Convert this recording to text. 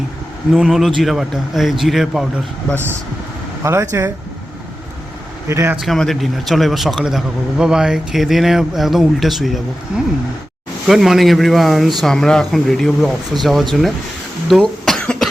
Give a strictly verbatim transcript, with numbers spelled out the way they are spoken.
নুন হলো জিরা বাটা, এই জিরে পাউডার, বাস। ভালো হয়েছে। এটাই আজকে আমাদের ডিনার। চলো, এবার সকালে দেখা করবো। বাই। খেয়ে দিয়ে নে একদম উল্টে শুয়ে যাবো। হুম। Good morning everyone. So আমরা এখন রেডি হবো অফিস যাওয়ার জন্য। তো।